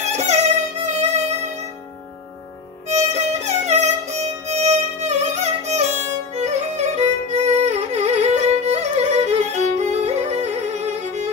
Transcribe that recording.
(no speech)